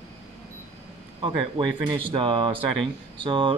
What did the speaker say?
Okay, we finished the setting. So